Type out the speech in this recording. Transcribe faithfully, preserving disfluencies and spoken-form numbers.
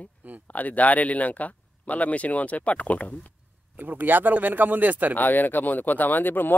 అది దారి వెళ్ళినాక మళ్ళీ మిషన్ కొంచెం పట్టుకుంటాం. ఇప్పుడు యాతలు వెనక ముందు వేస్తారు. ఆ వెనక ముందు కొంతమంది ఇప్పుడు.